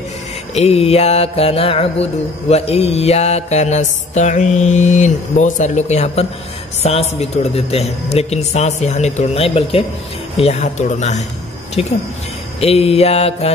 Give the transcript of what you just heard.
इय्याका नअबुदु व इय्याका नस्तईन। बहुत सारे लोग यहाँ पर सांस भी तोड़ देते हैं, लेकिन सांस यहाँ नहीं तोड़ना है बल्कि यहाँ तोड़ना है, ठीक है। इय्याका।